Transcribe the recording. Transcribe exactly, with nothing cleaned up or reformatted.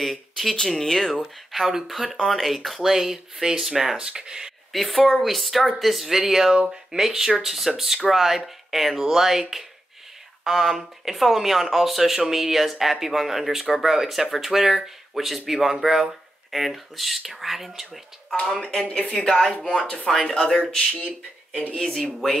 Teaching you how to put on a clay face mask. Before we start this video, make sure to subscribe and like, um, and follow me on all social medias at bbong underscore bro, except for Twitter, which is bbongbro, and let's just get right into it. Um, and if you guys want to find other cheap and easy ways